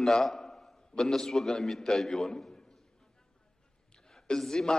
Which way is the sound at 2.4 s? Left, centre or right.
Centre.